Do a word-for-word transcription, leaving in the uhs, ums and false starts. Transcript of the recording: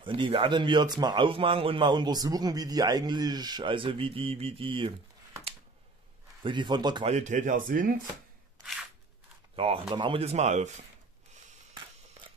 Und die werden wir jetzt mal aufmachen und mal untersuchen, wie die eigentlich, also wie die, wie die, wie die von der Qualität her sind. Ja, und dann machen wir das mal auf.